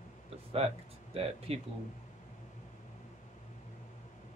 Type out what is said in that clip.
The fact that people.